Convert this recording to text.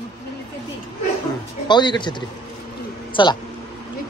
पाहू दे इकडे छत्री. चला.